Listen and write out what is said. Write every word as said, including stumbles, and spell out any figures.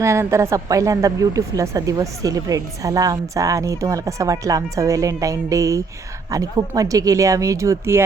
त्यानंतर असा पहिल्यांदा ब्युटिफुल असा दिवस सेलिब्रेट झाला आमचा. आणि तुम्हाला कसा वाटला आमचा व्हॅलेंटाईन डे? आणि खूप मज्जा केली आम्ही, ज्योती.